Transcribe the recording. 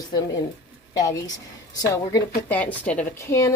Them in baggies. So we're going to put that instead of a can.